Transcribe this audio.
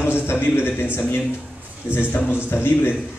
Estar libre de pensamiento, necesitamos estar libre.